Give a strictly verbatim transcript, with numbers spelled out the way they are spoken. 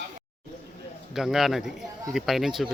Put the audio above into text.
గంగా నది ఇది పైనుంచి చూపి.